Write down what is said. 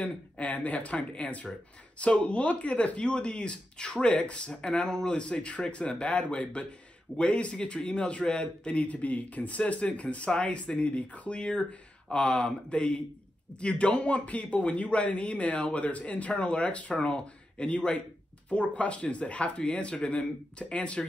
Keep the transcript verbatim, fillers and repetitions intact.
And they have time to answer it. So look at a few of these tricks, and I don't really say tricks in a bad way, but ways to get your emails read. They need to be consistent, concise, they need to be clear. Um, they, you don't want people, when you write an email, whether it's internal or external, and you write four questions that have to be answered, and then to answer